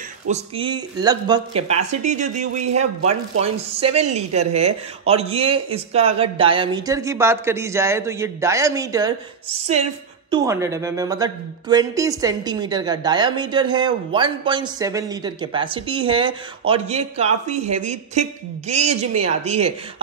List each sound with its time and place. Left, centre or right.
0.3 s speech: centre
10.3 s speech: centre